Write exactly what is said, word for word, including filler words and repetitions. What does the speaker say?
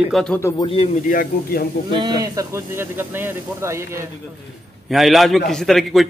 दिक्कत हो तो बोलिए मीडिया को कि हमको कोई नहीं सर, कोई दिक्कत नहीं है, रिपोर्ट तो आई है। यहाँ इलाज में किसी तरह की कोई।